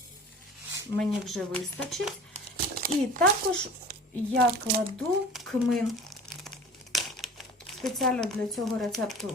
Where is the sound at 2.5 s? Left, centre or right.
Right.